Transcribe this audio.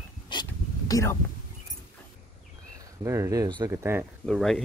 Just get up. There it is. Look at that. The right